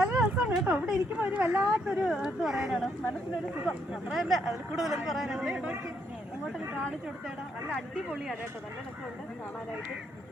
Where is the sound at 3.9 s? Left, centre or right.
Centre.